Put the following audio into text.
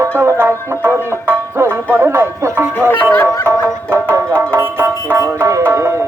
তো নাইটি পরি জৈবন রেখেছি ঘরে। আমি কত রঙ ভরে।